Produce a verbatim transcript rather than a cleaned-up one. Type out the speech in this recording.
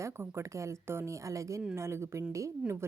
కుంకుడుకాయలతోని అలాగే నలుగు పిండి, నువ్వుల.